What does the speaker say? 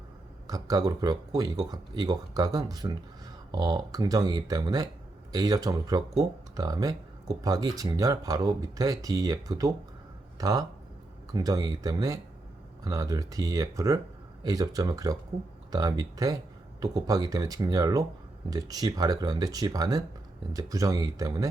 각각으로 그렸고 이거 각각은 무슨 긍정이기 때문에 A 접점으로 그렸고, 그 다음에 곱하기 직렬 바로 밑에 DEF도 다 긍정이기 때문에 하나 둘 DEF를 A 접점을 그렸고, 그 다음 밑에 또 곱하기 때문에 직렬로 이제 G bar를 그렸는데 G bar는 이제 부정이기 때문에.